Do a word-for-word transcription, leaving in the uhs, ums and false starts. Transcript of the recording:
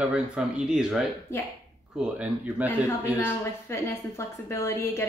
Recovering from E Ds, right? Yeah. Cool. And your method And helping is them with fitness and flexibility, getting